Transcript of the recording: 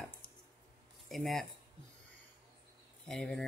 A map. Can't even